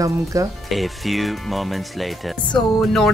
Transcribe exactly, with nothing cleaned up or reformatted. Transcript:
ನಮ್ಗೆ. A few moments later. So.